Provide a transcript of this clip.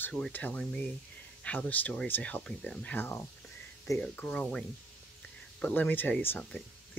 Who are telling me how the stories are helping them, how they are growing. But let me tell you something.